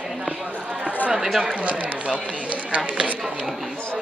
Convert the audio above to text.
Well, they don't come from the wealthy, affluent communities.